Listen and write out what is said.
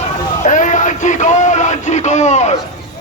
এই আরজি কর, আরজি কর।